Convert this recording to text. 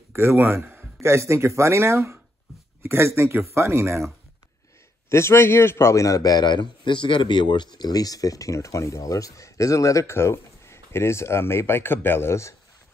Good one. You guys think you're funny now? You guys think you're funny now? This right here is probably not a bad item. This has got to be worth at least $15 or $20. It is a leather coat. It is made by Cabela's.